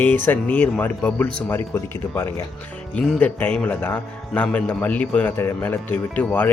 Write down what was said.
லேசாக நீர் மாதிரி பபுள்ஸ் மாதிரி கொதிக்குது பாருங்கள். இந்த டைமில் தான் நாம் இந்த மல்லி புதினா தழை மேலே தூவிட்டு வாழை.